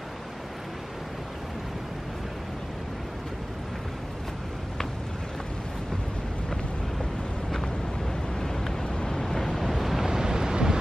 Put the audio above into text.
(no speech)